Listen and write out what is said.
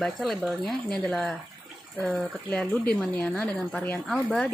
Baca labelnya, ini adalah Cattleya lueddemanniana dengan varian alba.